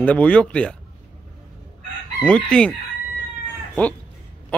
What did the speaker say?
Bu yoktu ya. Muhittin. Hop.